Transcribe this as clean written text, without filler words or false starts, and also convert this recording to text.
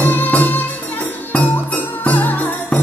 (no speech)